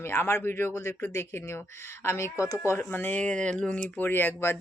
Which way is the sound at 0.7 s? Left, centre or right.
Left.